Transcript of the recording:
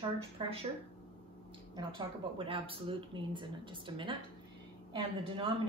Pressure, and I'll talk about what absolute means in just a minute. And the denominator.